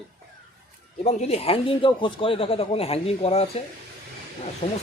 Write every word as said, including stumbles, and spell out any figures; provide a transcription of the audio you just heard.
এবং যদি হ্যাঙ্গিং কেউ খোঁজ করে, দেখো তখন হ্যাঙ্গিং করা আছে, হ্যাঁ, সমস্ত।